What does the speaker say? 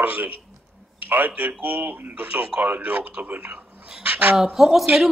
Այդ երկու գծով կարելի է օգտվել։ Փողոցներում։